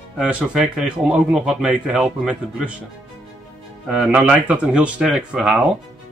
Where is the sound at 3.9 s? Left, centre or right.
Centre.